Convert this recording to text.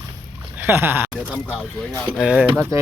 เดี๋ยวทำข่าวสวยงาม เออก็เจอ